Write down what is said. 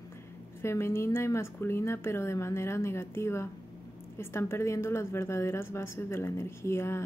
Femenina y masculina, pero de manera negativa. Están perdiendo las verdaderas bases de la energía.